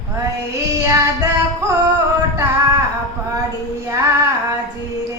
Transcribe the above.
હૈયા ખોટા પડ્યા. જી.